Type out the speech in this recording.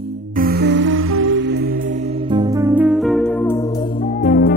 (no speech)